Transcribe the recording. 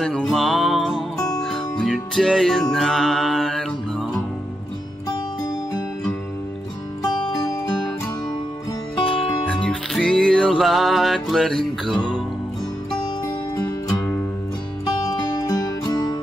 Along when you're day and night alone, and you feel like letting go.